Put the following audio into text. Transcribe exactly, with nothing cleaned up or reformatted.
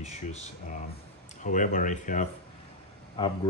Issues. Um, however, I have upgraded.